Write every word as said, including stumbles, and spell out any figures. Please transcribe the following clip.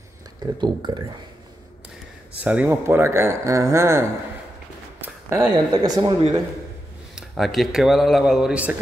¿Qué tú crees? Salimos por acá. Ajá. Ah, y antes que se me olvide, aquí es que va la lavadora y secadora.